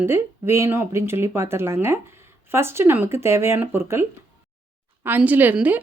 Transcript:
வேணும் அப்படின்னு சொல்லி பார்த்துடலாங்க. ஃபஸ்ட்டு நமக்கு தேவையான பொருட்கள் 5லேருந்து